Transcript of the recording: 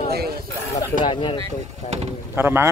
Lebur anyar itu baru. Karo mangan.